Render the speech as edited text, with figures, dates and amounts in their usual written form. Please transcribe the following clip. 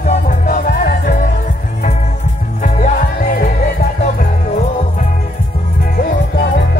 Junto, junto, y alegre le está tocando. Junto, junto.